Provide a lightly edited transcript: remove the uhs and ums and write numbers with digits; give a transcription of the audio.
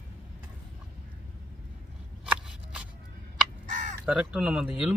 கரெக்டாக நம்ம அந்த எலும்பு.